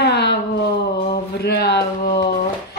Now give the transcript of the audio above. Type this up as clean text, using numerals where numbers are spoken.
Bravo, bravo.